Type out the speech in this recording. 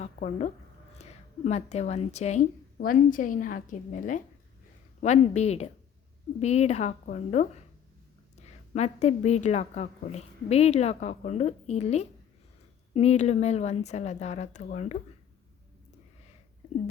ಹಾಕ್ಕೊಂಡು ಮತ್ತು ಒಂದು ಚೈನ್ ಹಾಕಿದ ಮೇಲೆ ಒಂದು ಬೀಡ್ ಹಾಕ್ಕೊಂಡು ಮತ್ತು ಬೀಡ್ ಲಾಕ್ ಹಾಕ್ಕೊಳ್ಳಿ. ಬೀಡ್ ಲಾಕ್ ಹಾಕ್ಕೊಂಡು ಇಲ್ಲಿ ನೀಡ್ಲು ಮೇಲೆ ಒಂದು ಸಲ ದಾರ ತಗೊಂಡು.